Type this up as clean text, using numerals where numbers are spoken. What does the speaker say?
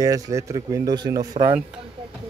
Has electric windows in the front.